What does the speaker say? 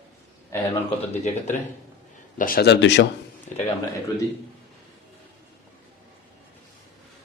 এর মান কত দ্বিতীয় ক্ষেত্রে? 10,200। এটাকে আমরা A2 দিই।